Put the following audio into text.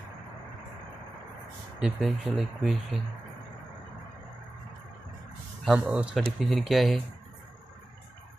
Differential equation, हम उसका definition क्या है?